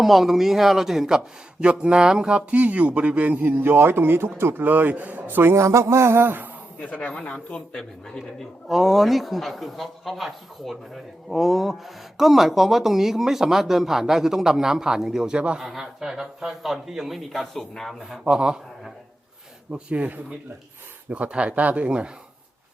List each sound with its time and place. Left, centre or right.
0.0 s speech: centre; by 5.6 s right
5.6 s a sound: right
6.7 s speech: left
7.8 s speech: centre
15.6 s speech: centre
18.3 s a man's voice: centre
19.7 s speech: right